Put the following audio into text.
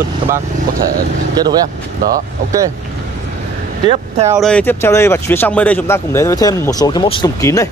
Các bác có thể kết nối với em. Đó, ok. Tiếp theo đây và phía trong bên đây chúng ta cùng đến với thêm một số cái mẫu thùng kín này.